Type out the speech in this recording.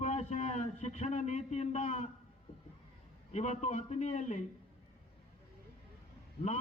ಶಿಕ್ಷಣ ನೀತಿಯಿಂದ ಇವತ್ತು ಅಥಣಿಯಲ್ಲಿ.